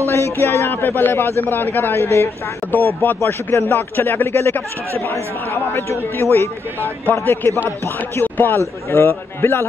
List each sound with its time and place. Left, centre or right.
0.1 s a man's voice: left
3.3 s a man's voice: left